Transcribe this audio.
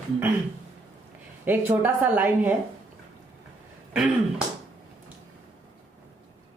एक छोटा सा लाइन है।